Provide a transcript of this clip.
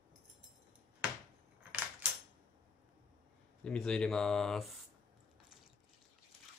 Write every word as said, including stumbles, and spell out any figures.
で、水を入れます。